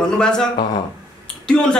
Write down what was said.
भन्नुभएको छ। त्यो अनुसार।